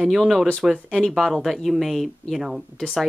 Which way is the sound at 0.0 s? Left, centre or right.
Centre.